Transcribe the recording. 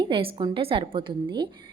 వేసుకుంటే సరిపోతుంది.